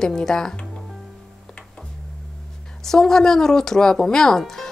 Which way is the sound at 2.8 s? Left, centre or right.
Centre.